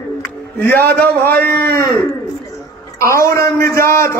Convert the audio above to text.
यादव भाई, आओ ना निजात।